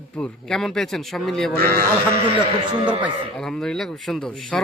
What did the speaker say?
কেমন পেয়েছেন সব মিলিয়ে বলেন? আলহামদুলিল্লাহ, খুব সুন্দর পাইছি। আলহামদুলিল্লাহ, খুব সুন্দর।